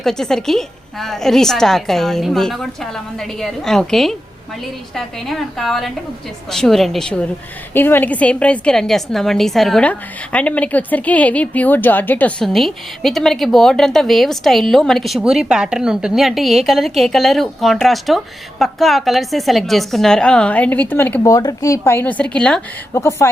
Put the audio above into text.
వచ్చేసరికి రీస్టాక్ అయింది. మొన్న కూడా చాలా మంది అడిగారు. మళ్ళీ రీస్టాక్ అయినా మనకు కావాలంటే బుక్ చేసుకోండి. షూర్ అండి, షూర్. ఇవి మనకి సేమ్ ప్రైస్కి రన్ చేస్తున్నామండి ఈసారి కూడా. అండ్ మనకి వచ్చేసరికి heavy pure georgette వస్తుంది. విత్ మనకి బోర్డర్ అంతా వేవ్ స్టైల్లో మనకి షిబూరి ప్యాటర్న్ ఉంటుంది. అంటే ఏ కలర్కి ఏ కలర్ కాంట్రాస్ట్ పక్కా ఆ కలర్సే సెలెక్ట్ చేసుకున్నారు. అండ్ విత్ మనకి బోర్డర్కి పైన వచ్చేసరికి ఇలా ఒక